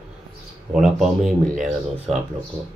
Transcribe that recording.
वड़ा पाव में ही मिल जाएगा दोस्तों आप लोग को।